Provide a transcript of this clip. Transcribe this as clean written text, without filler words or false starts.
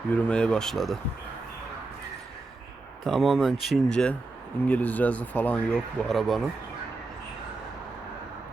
Yürümeye başladı. Tamamen Çince, İngilizcesi falan yok bu arabanın.